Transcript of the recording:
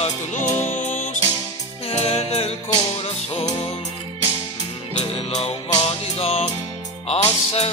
Tu luz en el corazón de la humanidad.